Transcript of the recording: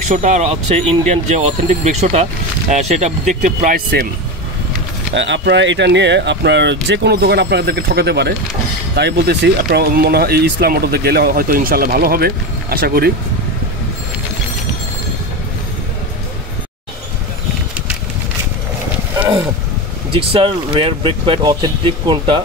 শোটা আর হচ্ছে ইন্ডিয়ান যে অথেন্টিক ব্রেক শোটা, সেটা দেখতে প্রায় সেম। আপনারা এটা নিয়ে আপনার যে কোনো দোকান আপনাদেরকে ঠকাতে পারে, তাই বলতেছি আপনার মনে হয় এই ইসলাম অটোতে গেলে হয়তো ইনশাল্লাহ ভালো হবে আশা করি। Gixxer rear brake pad authentic কোনটা?